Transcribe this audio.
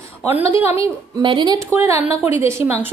অন্যদিন আমি ম্যারিনেট করে রান্না করি দেশি মাংস।